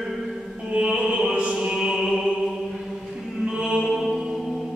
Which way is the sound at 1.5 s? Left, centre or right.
Centre.